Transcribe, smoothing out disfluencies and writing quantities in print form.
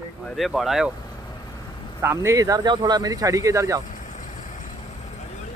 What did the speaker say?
अरे बड़ा है वो। सामने इधर जाओ थोड़ा, मेरी छड़ी के इधर जाओ।